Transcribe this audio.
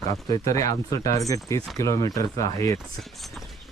कापतोय तरी आमचं टार्गेट 30 किलोमीटरचं आहेच.